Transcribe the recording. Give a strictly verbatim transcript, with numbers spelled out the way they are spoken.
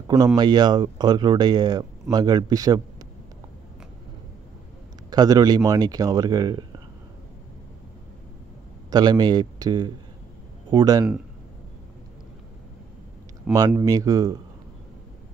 குணம் ஐயா அவர்களுடைய மகள் பிஷப் கதிரொளி மாணிக்கம் அவர்கள் தலைமையேற்று உடன் மாண்புமிகு.